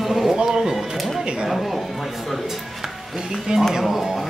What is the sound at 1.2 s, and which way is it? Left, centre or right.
Speech, right.